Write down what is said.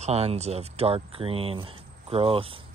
Tons of dark green growth.